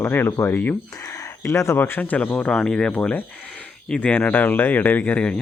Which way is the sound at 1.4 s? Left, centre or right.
Left.